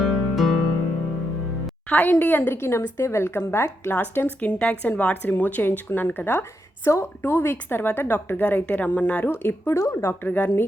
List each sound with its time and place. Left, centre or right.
0.0 s music: centre
1.9 s speech: left
2.6 s a woman's voice: left
9.7 s a woman's voice: left